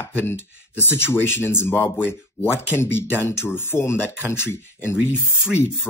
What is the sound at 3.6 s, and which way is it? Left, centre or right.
Speech, left.